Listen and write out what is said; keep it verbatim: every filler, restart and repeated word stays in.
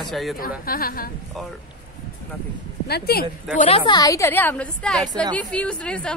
चाहिए थोड़ा और नथिङ। नथिङ। थोड़ा सा हाइट अरे, हाम्रो जस्तै हाइट छ, रिफ्युज रहेछ।